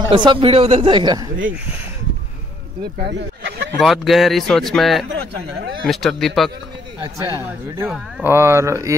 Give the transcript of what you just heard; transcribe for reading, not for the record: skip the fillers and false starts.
तो सब वीडियो उधर जाएगा। बहुत गहरी सोच में मिस्टर दीपक। अच्छा वीडियो। और ये।